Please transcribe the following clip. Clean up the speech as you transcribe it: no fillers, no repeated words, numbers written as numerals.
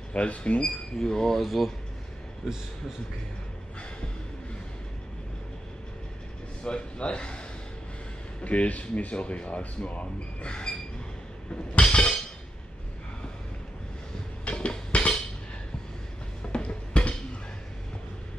Reicht genug? Ja, also ist okay. Ist es leicht? Geht, mir ist auch egal, ist nur Arm.